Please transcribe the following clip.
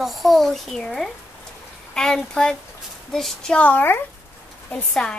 A hole here and put this jar inside.